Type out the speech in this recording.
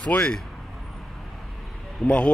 Foi uma rua.